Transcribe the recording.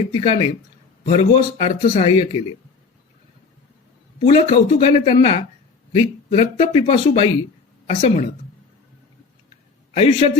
साहित्यिकाने भरघोस अर्थसहाय्य केले. पुलं कौतुकाने त्यांना रक्तपिपासूबाई असं म्हणत. आयुष्यातील.